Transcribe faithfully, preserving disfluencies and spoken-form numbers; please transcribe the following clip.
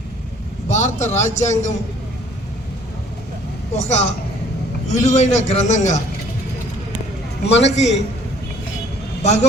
భారత రాజ్యాంగం ఒక విలువైన గ్రంథంగా మనకి భగ.